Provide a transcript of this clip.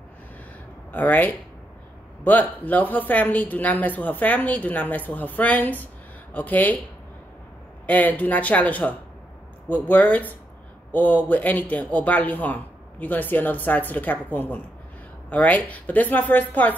All right? But love her family. Do not mess with her family. Do not mess with her friends. Okay? And do not challenge her with words or with anything or bodily harm. You're going to see another side to the Capricorn woman. All right? But this is my first part.